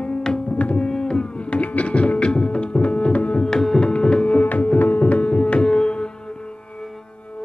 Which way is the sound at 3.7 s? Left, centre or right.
Left.